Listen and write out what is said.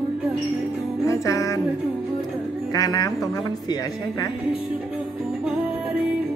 อาจารย์ กาน้ำตรงนั้นมันเสียใช่ไหม?